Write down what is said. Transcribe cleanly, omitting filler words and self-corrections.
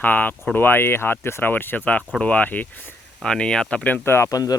हा खोडवा आहे, हा तिसरा वर्षाचा खोडवा आहे. आणि आतापर्यंत आपण जर